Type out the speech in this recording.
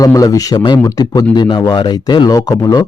విషయమై మృతి పొందిన వారైతే లోకములో.